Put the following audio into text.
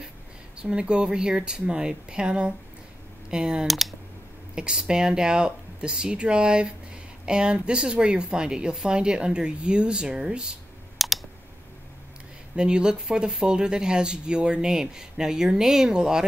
So I'm going to go over here to my panel and expand out the C drive. And this is where you'll find it. You'll find it under Users. Then you look for the folder that has your name. Now your name will